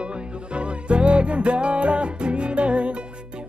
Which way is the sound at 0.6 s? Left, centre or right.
Right.